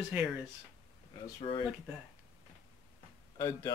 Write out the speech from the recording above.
His hair is. That's right. Look at that. A